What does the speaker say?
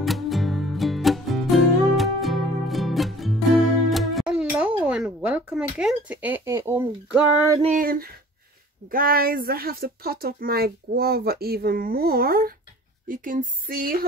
Hello and welcome again to AA Home Gardening. Guys, I have to pot up my guava even more. You can see